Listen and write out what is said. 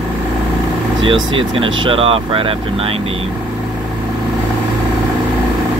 So you'll see it's gonna shut off right after 90.